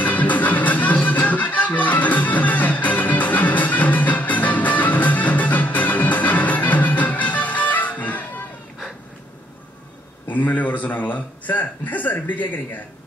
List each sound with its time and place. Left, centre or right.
0.0 s music: left
10.3 s a man's voice: left